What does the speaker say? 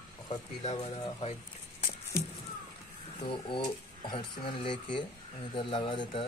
और पीला वाला वाइट, तो वो वाइट सीमेंट लेके इधर लगा देता है।